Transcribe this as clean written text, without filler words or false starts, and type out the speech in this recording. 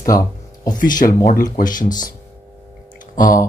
The official model questions.